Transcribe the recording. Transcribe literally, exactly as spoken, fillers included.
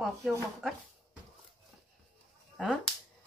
Bột vô một ít. Đó.